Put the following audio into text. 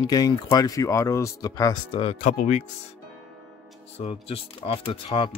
Getting quite a few autos the past couple weeks. So just off the top,